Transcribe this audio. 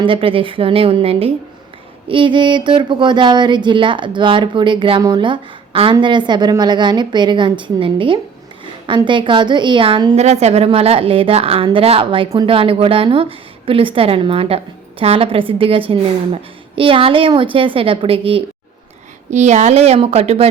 ఆంధ్రప్రదేశ్లోనే ఉందండి. ఇది తూర్పుగోదావరి జిల్లా ద్వారపూడి గ్రామంలో ఆంధ్ర శబరిమలగానే పేరుగాంచిందండి. అంతేకాదు ఈ ఆంధ్ర శబరిమల లేదా ఆంధ్ర వైకుంఠం అని కూడాను పిలుస్తారనమాట. చాలా ప్రసిద్ధిగా చెందిందన్నమాట. ఈ ఆలయం వచ్చేసేటప్పటికి ఈ ఆలయము.